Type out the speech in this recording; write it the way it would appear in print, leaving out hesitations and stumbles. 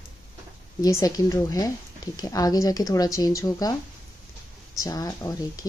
ये second row है, ठीक है। आगे जाके थोड़ा चेंज होगा, 4 और 1।